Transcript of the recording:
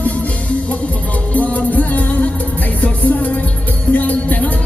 ความความหาให้สดใส ยามแต่น้อง